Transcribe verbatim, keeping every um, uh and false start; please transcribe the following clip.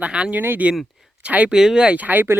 อาหารอยู่ในดิน ใช้ไปเรื่อยใช้ไป